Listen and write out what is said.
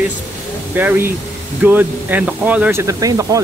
Very good, and the colors, it retained the colors.